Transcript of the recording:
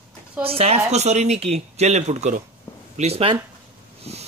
सैफ को सॉरी नहीं की, जेल में पुट करो। पुलिसमैन।